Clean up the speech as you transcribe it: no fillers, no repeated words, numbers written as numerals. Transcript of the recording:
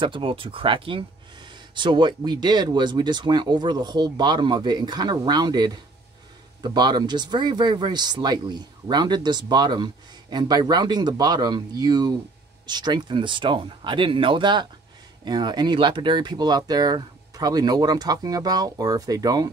Susceptible to cracking. So what we did was we just went over the whole bottom of it and kind of rounded the bottom just very, very, very slightly. Rounded this bottom, and by rounding the bottom, you strengthen the stone. I didn't know that. Any lapidary people out there probably know what I'm talking about, or if they don't,